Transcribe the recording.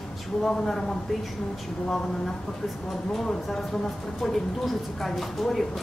Чи була вона романтичною, чи була вона навпаки складною? Зараз до нас приходять дуже цікаві історії про